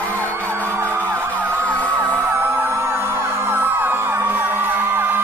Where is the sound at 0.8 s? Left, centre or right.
Right.